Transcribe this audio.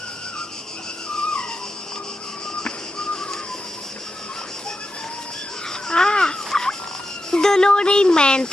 Ah, dolore in mente.